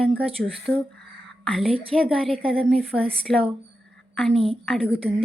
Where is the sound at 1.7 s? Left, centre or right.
Right.